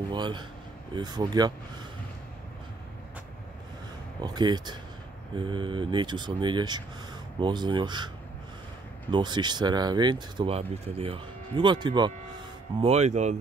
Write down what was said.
Ő fogja a két 424-es mozdonyos noszis szerelvényt továbbítani a nyugatiba, majdan.